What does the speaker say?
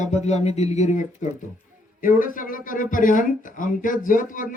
त्याबद्दल आम्ही दिलगिरी व्यक्त करतो. एवढं सगळं करेपर्यंत आमच्या जतवरनं.